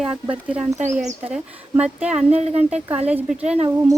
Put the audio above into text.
ಯಾಕೆ ಬರ್ತೀರಾ ಅಂತ ಹೇಳ್ತಾರೆ. ಮತ್ತು 12 ಗಂಟೆಗೆ ಕಾಲೇಜ್ ಬಿಟ್ಟರೆ ನಾವು.